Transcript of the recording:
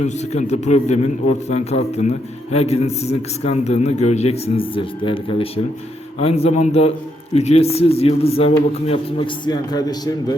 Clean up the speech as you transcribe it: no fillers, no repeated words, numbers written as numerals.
Sıkıntı, problemin ortadan kalktığını, herkesin sizin kıskandığını göreceksinizdir değerli kardeşlerim. Aynı zamanda ücretsiz yıldızlama bakımı yaptırmak isteyen kardeşlerim de